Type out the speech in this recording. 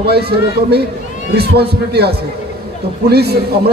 সবাই সেরকমই রেসপন্সিবিলিটি আছে। তো পুলিশ আমরা।